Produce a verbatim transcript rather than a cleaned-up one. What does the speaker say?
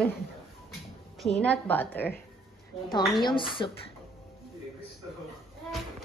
Peanut butter. Tom yum soup.